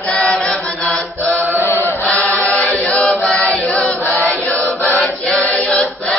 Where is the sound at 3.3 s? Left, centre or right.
Centre.